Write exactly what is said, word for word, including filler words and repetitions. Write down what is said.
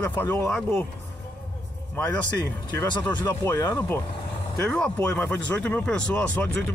Falhou lá, gol. Mas assim, tive essa torcida apoiando, pô. Teve um apoio, mas foi dezoito mil pessoas, só dezoito.